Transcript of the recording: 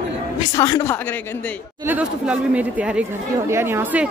सांड भाग रहे गंदे। चलिए दोस्तों फिलहाल भी मेरी तैयारी घर की और यार यहाँ से।